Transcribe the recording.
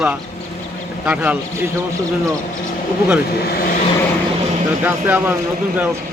কাঁঠাল এই সমস্ত জন্য উপকার হয়েছে। গাছে আবার নতুন করে।